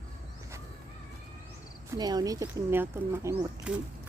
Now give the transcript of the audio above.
แนวนี้จะเป็นแนวต้นไม้หมดที่